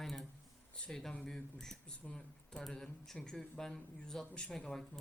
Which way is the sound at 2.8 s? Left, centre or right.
Centre.